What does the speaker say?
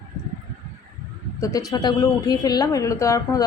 তো তেজপাতাগুলো উঠিয়ে ফেললাম, এগুলো তো আর কোনো।